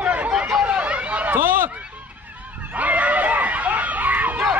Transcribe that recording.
Talk!